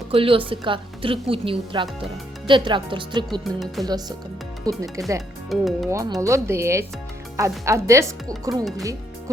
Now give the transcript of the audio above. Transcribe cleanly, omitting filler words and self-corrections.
Кольосика трикутні у трактора? Де трактор з трикутними кольосиками? Трикутники де? О, молодець. А де круглі?